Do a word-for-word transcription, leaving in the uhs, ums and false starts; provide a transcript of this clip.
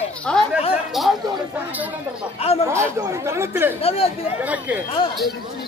வாழ்ந்து ஒரு தருணத்திலே எனக்கு.